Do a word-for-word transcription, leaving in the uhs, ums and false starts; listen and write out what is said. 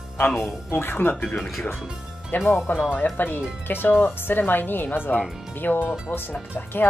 あの大きくなってるような気がする。でもこのやっぱり化粧する前にまずは美容をしなくちゃ、ケア。